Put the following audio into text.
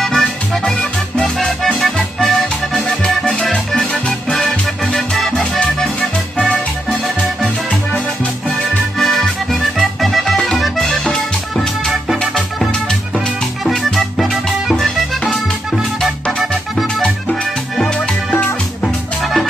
(no speech)